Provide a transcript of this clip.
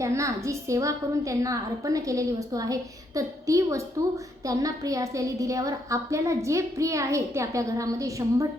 त्यांना जी सेवा करून त्यांना अर्पण केलेली वस्तू आहे, तर ती वस्तू त्यांना प्रिय असलेली दिल्यावर आपल्याला जे प्रिय आहे ते आपल्या घरामध्ये 100.